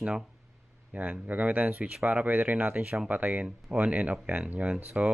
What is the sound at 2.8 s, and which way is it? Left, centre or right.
Speech, centre.